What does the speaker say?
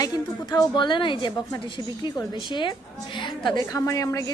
কিন্তু কোথাও বলে নাই যে বকনাটি সে বিক্রি করবে। সে তাদের খামারে আমরা।